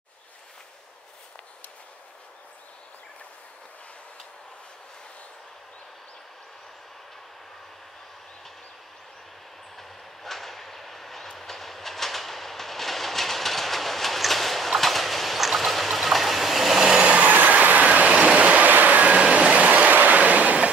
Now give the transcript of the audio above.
(no speech)